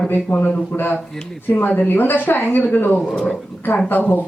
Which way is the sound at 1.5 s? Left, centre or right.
Left.